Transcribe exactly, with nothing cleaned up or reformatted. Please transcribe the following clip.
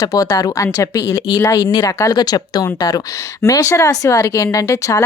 నష్టపోతారు అని చెప్పి ఇలా ఇన్ని రకాలుగా చెప్తూ ఉంటారు. మేషరాశి వారికి ఏంటంటే చాలా.